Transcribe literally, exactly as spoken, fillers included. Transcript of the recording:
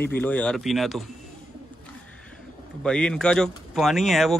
P low यार, पीना तो। तो भाई इनका जो पानी है वो।